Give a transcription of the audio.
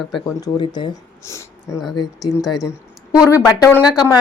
ಹಾಕ್ಬೇಕು ಒಂಚೂರಿತೆ, ಹಂಗಾಗಿ ತಿಂತಾಯಿದ್ದೀನಿ. ಪೂರ್ವಿ ಬಟ್ಟೆ ಒಣಗಾಕಮ್ಮ.